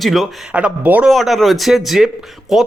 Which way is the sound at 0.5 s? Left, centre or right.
Right.